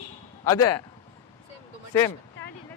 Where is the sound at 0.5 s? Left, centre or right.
Centre.